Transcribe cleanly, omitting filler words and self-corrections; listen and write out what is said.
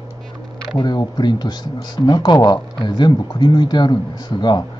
これをプリントしています。中は全部くり抜いてあるんですが、